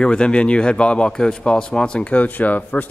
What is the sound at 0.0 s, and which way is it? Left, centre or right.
Speech, centre.